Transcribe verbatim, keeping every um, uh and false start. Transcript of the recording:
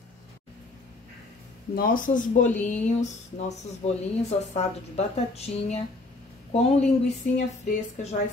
Nossos bolinhos, nossos bolinhos assados de batatinha com linguicinha fresca já.